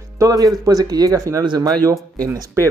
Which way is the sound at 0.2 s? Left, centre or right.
Right.